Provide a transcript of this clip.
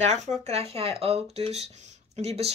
Daarvoor krijg jij ook dus die